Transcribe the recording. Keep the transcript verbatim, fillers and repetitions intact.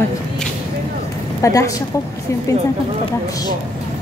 Padash ako. Kasi yung pinsan ko padash.